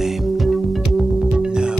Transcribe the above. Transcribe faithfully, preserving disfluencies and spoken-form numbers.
No.